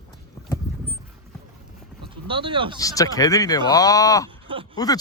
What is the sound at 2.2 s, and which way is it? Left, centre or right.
Speech, centre.